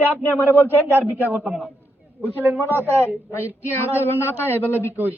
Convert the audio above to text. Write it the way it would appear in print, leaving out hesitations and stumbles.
আপনি আমারে বলছেন যে আর ভিক্ষা করতাম না, বলছিলেন মনে আছে? ভাই।